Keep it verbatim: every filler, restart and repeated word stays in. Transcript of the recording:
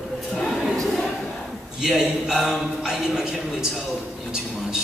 Yeah, you- um, I you know I can't really tell you too much.